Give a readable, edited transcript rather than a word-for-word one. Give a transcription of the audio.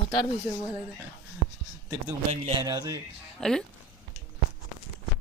हतार भइसक्यो मलाई त। त्यो त उमाइ मिलाएन अझै। हजुर।